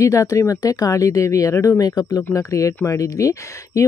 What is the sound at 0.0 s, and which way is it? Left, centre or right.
Speech, left.